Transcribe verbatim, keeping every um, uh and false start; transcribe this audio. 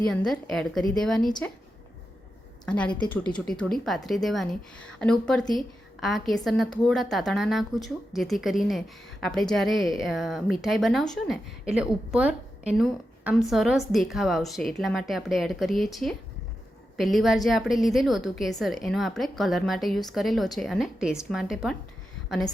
અંદર એડ કરી દેવાની છે અને આ રીતે છૂટી છૂટી થોડી પાથરી દેવાની. અને ઉપરથી આ કેસરના થોડા તાતણા નાખું છું, જેથી કરીને આપણે જ્યારે મીઠાઈ બનાવશું ને એટલે ઉપર એનું આમ સરસ દેખાવ આવશે, એટલા માટે આપણે એડ કરીએ છીએ. પહેલી વાર જે આપણે લીધેલું હતું કેસર, એનો આપણે કલર માટે યુઝ કરેલો છે અને ટેસ્ટ માટે પણ. અને.